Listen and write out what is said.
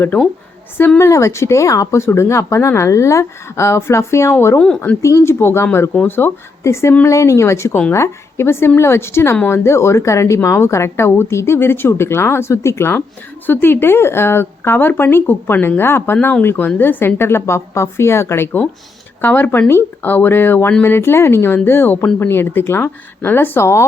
வேகட்டும். சிம்மில் வச்சுட்டே ஆப்பம் சுடுங்க. அப்போ தான் நல்லா ஃப்ளஃபியாகவும் வரும், தீஞ்சு போகாமல் இருக்கும். ஸோ சிம்மிலே நீங்கள் வச்சுக்கோங்க. இப்போ சிம்மில் வச்சுட்டு நம்ம வந்து ஒரு கரண்டி மாவு கரெக்டாக ஊற்றிட்டு விரித்து விட்டுக்கலாம், சுற்றிக்கலாம். சுற்றிட்டு கவர் பண்ணி குக் பண்ணுங்கள். அப்போ தான் உங்களுக்கு வந்து சென்டரில் பஃபியாக கிடைக்கும். கவர் பண்ணி ஒரு 1 மினிட்ல நீங்கள் வந்து ஓப்பன் பண்ணி எடுத்துக்கலாம். நல்லா.